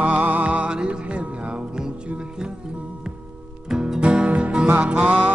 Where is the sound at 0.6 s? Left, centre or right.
Right.